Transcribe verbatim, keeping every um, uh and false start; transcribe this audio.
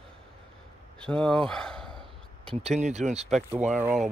So, continue to inspect the wire all the